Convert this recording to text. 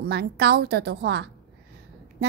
蛮高的的话，那。